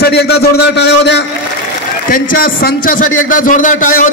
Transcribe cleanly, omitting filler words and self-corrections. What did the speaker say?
एकदा जोरदार टाळ्या होत्या. त्यांच्या संचासाठी एकदा जोरदार टाळ्या होत्या.